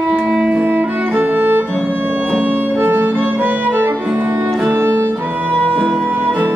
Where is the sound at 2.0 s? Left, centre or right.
Right.